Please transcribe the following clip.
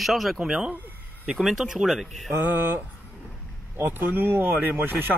Charge à combien? Et combien de temps tu roules avec? Entre nous, allez, moi je les charge.